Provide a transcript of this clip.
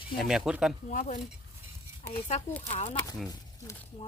ให้แม่ขุดก่อน หัวเพิ่นไอ้ซาคูขาวเนาะ หัว